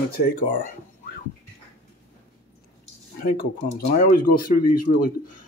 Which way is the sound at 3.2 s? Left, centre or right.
Left.